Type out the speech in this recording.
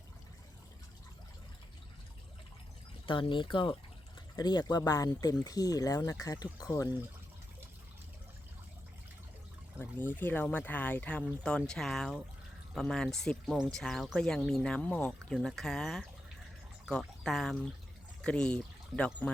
ตอนนี้ก็ เรียกว่าบานเต็มที่แล้วนะคะทุกคน วันนี้ที่เรามาถ่ายทำตอนเช้าประมาณ 10 โมงเช้าก็ยังมีน้ำหมอกอยู่นะคะ เกาะตามกลีบดอกไม้